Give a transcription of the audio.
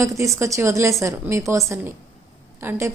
తీసుకొచ్చి వదిలేశారు మీ పర్సన్ని. అంటే.